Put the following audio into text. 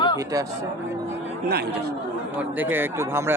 হিটে আসছে? না, এটা ওর দেখে একটু ভামড়া।